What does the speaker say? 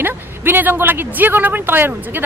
होइन, विनयजङको लागि जे गर्न पनि तयार हुन्छ कि।